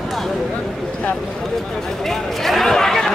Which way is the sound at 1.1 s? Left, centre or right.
Centre.